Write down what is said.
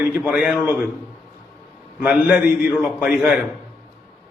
എനിക്ക് പറയാനുള്ളത്, നല്ല രീതിയിലുള്ള പരിഹാരം.